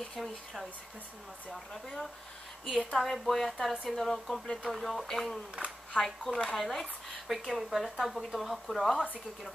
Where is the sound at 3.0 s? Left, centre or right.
Centre.